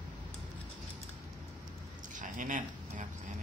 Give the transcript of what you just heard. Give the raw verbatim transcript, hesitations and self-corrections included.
ไขให้แน่นนะครับไขให้แน่น